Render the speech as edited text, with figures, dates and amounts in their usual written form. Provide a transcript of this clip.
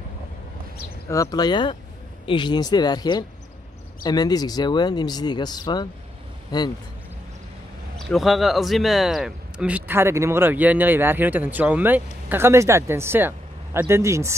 Da playa, ijdi-nnes d aberkan, aman d izegzawen, d imezdiga ṣfan, hent. Ruxa ẓi mamec tḥarragen Imeɣrabiyen, niɣ iberkanen, tafen ttɛumman, qa ma d-ɛeddan ssa, ɛeddan d ijjen.